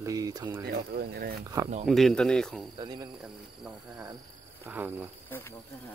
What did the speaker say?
ລີທາງໃນ ອອກເລື່ອງກັນ ຄັບ ດິນຕົວນີ້ຂອງ ຕົວນີ້ມັນອັນໜອງທະຫານ. ທະຫານຫວາ? ເອີ ໜອງທະຫາ